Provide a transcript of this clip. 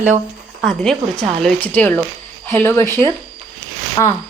അതിനെക്കുറിച്ച് ആലോചിച്ചിട്ടേ ഉള്ളൂ. ഹലോ ബഷീർ. ആ.